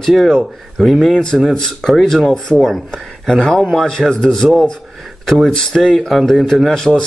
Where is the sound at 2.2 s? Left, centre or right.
Centre.